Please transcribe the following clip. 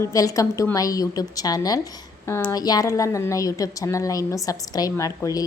Welcome to my YouTube channel. ಯಾರೆಲ್ಲ ನನ್ನ YouTube ಚಾನಲ್ನ ಇನ್ನೂ ಸಬ್ಸ್ಕ್ರೈಬ್ ಮಾಡ್ಕೊಳ್ಳಿಲ್ಲ.